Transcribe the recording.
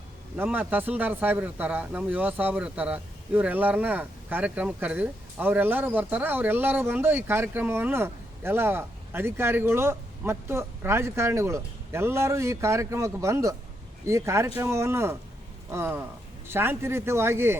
ನಮ್ಮ ತಹಸೀಲ್ದಾರ್ ಸಾಹೇಬ್ರು ಇರ್ತಾರೆ, ನಮ್ಮ ಯುವ ಸಾಹೇಬ್ರು ಇರ್ತಾರೆ. ಇವರೆಲ್ಲರನ್ನ ಕಾರ್ಯಕ್ರಮಕ್ಕೆ ಕರೆದೀವಿ. ಅವರೆಲ್ಲರೂ ಬರ್ತಾರೆ. ಅವರೆಲ್ಲರೂ ಬಂದು ಈ ಕಾರ್ಯಕ್ರಮವನ್ನು ಎಲ್ಲ ಅಧಿಕಾರಿಗಳು ಮತ್ತು ರಾಜಕಾರಣಿಗಳು ಎಲ್ಲರೂ ಈ ಕಾರ್ಯಕ್ರಮಕ್ಕೆ ಬಂದು ಈ ಕಾರ್ಯಕ್ರಮವನ್ನು ಶಾಂತಿಯುತವಾಗಿ.